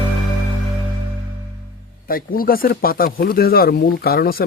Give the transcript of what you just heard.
তাই কুল গাছের পাতা হলুদ হয়ে যাওয়ার মূল কারণ হচ্ছে।